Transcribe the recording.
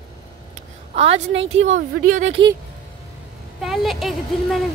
आज नहीं थी वो वीडियो देखी, पहले एक दिन मैंने।